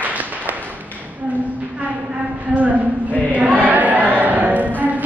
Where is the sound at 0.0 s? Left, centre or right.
Right.